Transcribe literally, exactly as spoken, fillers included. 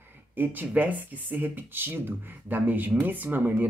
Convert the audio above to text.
E tivesse que ser repetido da mesmíssima maneira.